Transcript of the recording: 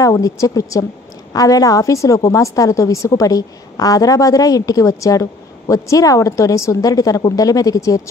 నిత్యకృత్యం. ఆవేళ ఆఫీసులో గుమాస్తాలతో విసుగుపడి ఆదరాబాదరా ఇంటికి వచ్చాడు. వచ్చి రావడంతోనే సుందరుడి తన గుండెల మీదకి చేర్చు.